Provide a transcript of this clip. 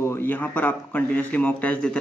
तो यहाँ पर आपको continuously mock test देते।